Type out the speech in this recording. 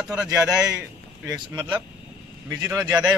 थोड़ा ज़्यादा ही, मतलब मिर्ची थोड़ा ज़्यादा ही।